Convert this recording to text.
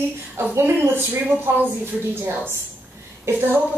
Of Women with Cerebral Palsy for details. If the hope of